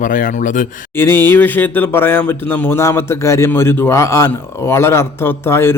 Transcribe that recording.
പറയാനുള്ളത്. ഇനി ഈ വിഷയത്തിൽ പറയാൻ പറ്റുന്ന മൂന്നാമത്തെ കാര്യം ഒരു ദുആ ആണ്. വളരെ അർത്ഥവത്തായ ഒരു